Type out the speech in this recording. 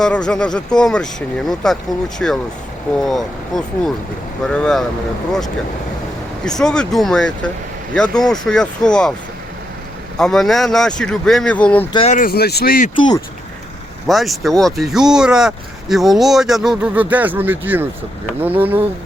Зараз вже на Житомирщині, ну так вийшло по службі. Перевели мене трошки. І що ви думаєте? Я думав, що я сховався. А мене наші любимі волонтери знайшли і тут. Бачите, от і Юра, і Володя, ну де ж вони дінуться? Блін? Ну.